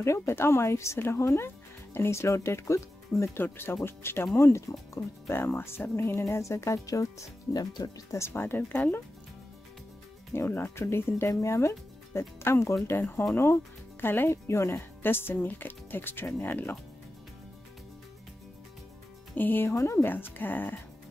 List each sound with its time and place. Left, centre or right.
0.0 s speech: left
8.3 s speech: left
10.3 s speech: left
19.3 s speech: left
20.1 s speech: left